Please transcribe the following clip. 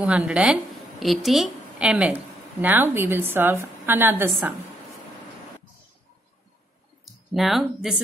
280 ml. Now we will solve another sum. Now this